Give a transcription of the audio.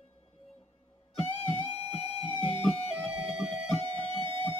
(no speech)